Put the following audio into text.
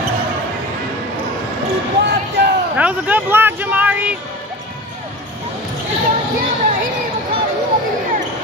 That was a good block, Jamari. It's on camera. He didn't even call you over here.